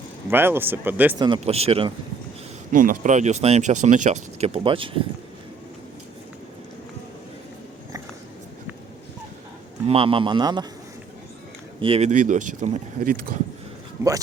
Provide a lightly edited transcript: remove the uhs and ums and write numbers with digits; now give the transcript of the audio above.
Велосипедисти на площі ринок. Ну, насправді, останнім часом не часто таке побачиш. Мама Манана. Є відвідувачі, то ми рідко бачимо.